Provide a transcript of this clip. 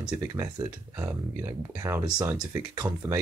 Scientific method. How does scientific confirmation